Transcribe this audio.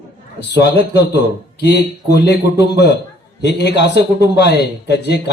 स्वागत करतो की कोल्हे कुटुंब हे एक असं कुटुंब आहे का जे.